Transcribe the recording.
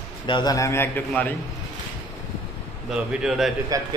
দাও জানি আমি এক ঢোক মারি। ধরো ভিডিওটা একটু কাট।